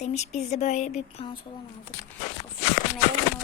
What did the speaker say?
Demiş, biz de böyle bir pantolon aldık. Of, kamerayı.